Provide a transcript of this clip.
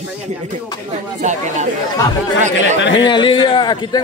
Niña Lidia, aquí tengo.